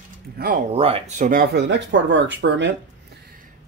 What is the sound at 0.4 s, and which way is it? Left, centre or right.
Speech, right.